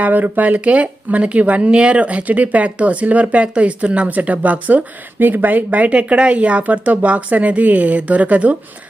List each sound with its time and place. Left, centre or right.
0.0 s speech: right